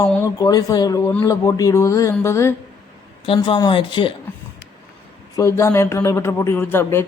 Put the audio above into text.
அவங்க வந்து குவாலிஃபயர் 1ல் போட்டியிடுவது என்பது கன்ஃபார்ம் ஆயிடுச்சு. ஸோ இதுதான் நேற்று நடைபெற்ற போட்டி குறித்த அப்டேட்.